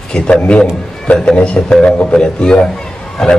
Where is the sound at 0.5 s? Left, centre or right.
Left.